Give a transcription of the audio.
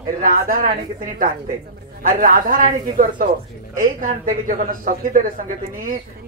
রাধা রানীকে তিনি ডাকতেন। আর রাধা রানী কি করতো, এইখান থেকে যখন সখীদের সঙ্গে তিনি